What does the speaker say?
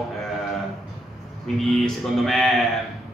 Quindi secondo me.